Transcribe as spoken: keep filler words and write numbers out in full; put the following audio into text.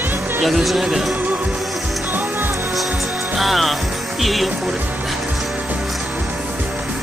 やけどしないで。ああ、いいよいいよ、こぼれて。